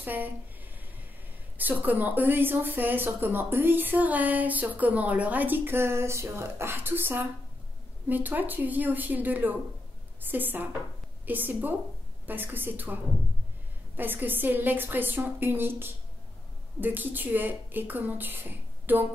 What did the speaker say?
Fait, sur comment eux ils ont fait, sur comment eux ils feraient, sur comment on leur a dit que, sur tout ça. Mais toi, tu vis au fil de l'eau. C'est ça. Et c'est beau parce que c'est toi. Parce que c'est l'expression unique de qui tu es et comment tu fais. Donc,